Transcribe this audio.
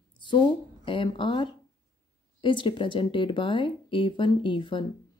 So MR is represented by A1 E1.